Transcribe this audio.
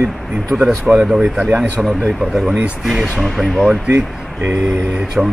In tutte le scuole dove gli italiani sono dei protagonisti e sono coinvolti, e c'è un